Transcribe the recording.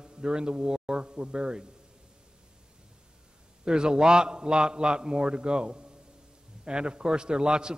during the war were buried. There's a lot, lot, lot more to go. And of course, there are lots of